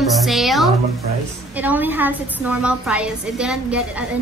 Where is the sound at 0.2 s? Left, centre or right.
Centre.